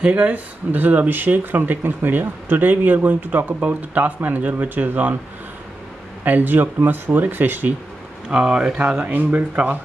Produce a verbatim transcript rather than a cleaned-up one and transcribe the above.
Hey guys, this is Abhishek from Technix Media. Today we are going to talk about the task manager, which is on L G Optimus four X H D. Uh, it has an inbuilt task